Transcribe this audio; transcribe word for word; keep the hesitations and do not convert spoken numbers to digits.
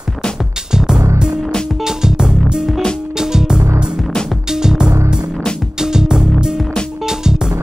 (no speech)